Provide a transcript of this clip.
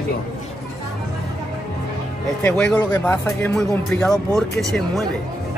Este juego lo que pasa es que es muy complicado porque se mueve.